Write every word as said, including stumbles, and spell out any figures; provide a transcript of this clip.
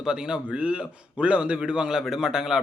பார்த்தீங்கன்னா உள்ள உள்ளே வந்து விடுவாங்களா விட மாட்டாங்களா?